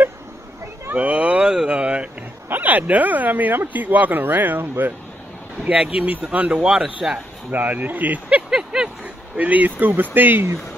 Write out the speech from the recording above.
Oh Lord. I'm not done. I'm going to keep walking around, but you got to give me some underwater shots. Nah, just kidding. We need Scuba Steve.